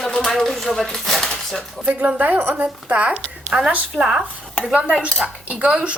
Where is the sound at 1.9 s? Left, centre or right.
Right.